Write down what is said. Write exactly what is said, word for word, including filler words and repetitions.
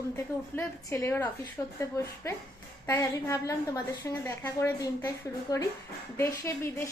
ঘুম থেকে উঠলে ছেলে এবার অফিস করতে বসবে, তাই আমি ভাবলাম তোমাদের সঙ্গে দেখা করে দিনটা শুরু করি। দেশে বিদেশে।